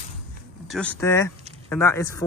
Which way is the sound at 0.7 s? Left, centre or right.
Centre.